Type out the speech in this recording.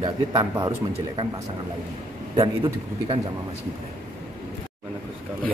Tanpa harus menjelekkan pasangan lainnya. Dan itu dibuktikan sama Mas Gibran.